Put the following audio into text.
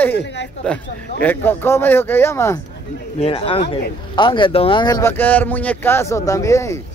¿Cómo me dijo que llama? Mira, Ángel. Ángel, don Ángel va a quedar muñecazo también.